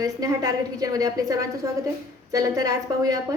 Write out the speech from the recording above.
Sneha target किचनमध्ये आपले सर्वांचं स्वागत आहे. चला तर आज पाहूया आपण.